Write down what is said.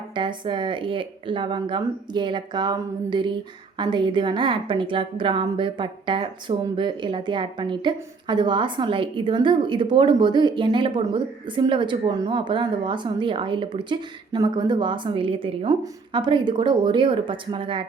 பட்டை, லவங்கம், ஏலக்காய், முந்திரி அந்த எது வேணால் ஆட் பண்ணிக்கலாம். கிராம்பு, பட்டை, சோம்பு எல்லாத்தையும் ஆட் பண்ணிவிட்டு அது வாசம் இது வந்து இது போடும்போது எண்ணெயில் போடும்போது சிம்மில் வச்சு போடணும். அப்போ தான் அந்த வாசம் வந்து ஆயிலில் பிடிச்சி நமக்கு வந்து வாசம் வெளியே தெரியும். அப்புறம் இது கூட ஒரே ஒரு பச்சை மிளகாய் ஆட்.